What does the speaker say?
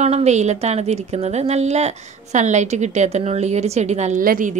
വെയിലത്താണ് ഇതിരിക്കുന്നത്. നല്ല സൺലൈറ്റ് കിട്ടിയാൽ തന്നെ ഉള്ളൂ ഈ ഒരു ചെടി നല്ല രീതിയിൽ.